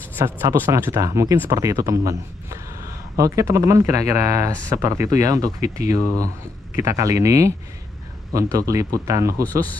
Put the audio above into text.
1,5 juta, mungkin seperti itu teman-teman. Oke teman-teman, kira-kira seperti itu ya untuk video kita kali ini, untuk liputan khusus.